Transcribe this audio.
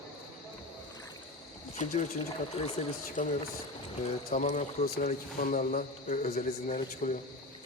İkinci ve üçüncü katlara ise biz çıkamıyoruz. Tamamen profesyonel ekipmanlarla ve özel izinlerle çıkılıyor.